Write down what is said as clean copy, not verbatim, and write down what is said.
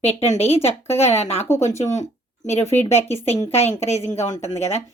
పెట్టండి. చక్కగా నాకు కొంచెం మీరు ఫీడ్బ్యాక్ ఇస్తే ఇంకా ఎంకరేజింగ్గా ఉంటుంది కదా.